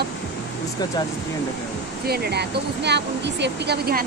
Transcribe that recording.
उसका चार्ज 300 है। 300 है। तो उसमें आप उनकी सेफ्टी का भी ध्यान।